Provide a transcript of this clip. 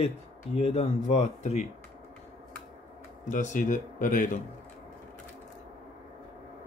1, 2, 3. Da se ide redom.